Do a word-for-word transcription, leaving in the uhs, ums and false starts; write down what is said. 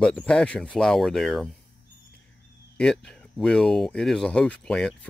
But the passion flower there, it will, it is a host plant for